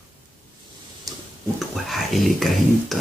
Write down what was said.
Oh, du heiliger Hinter.